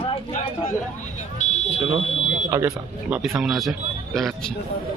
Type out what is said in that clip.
চলো আগে বাপি সাউন্ড আছে, দেখাচ্ছি।